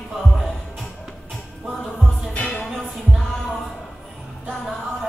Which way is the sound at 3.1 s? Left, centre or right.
Centre.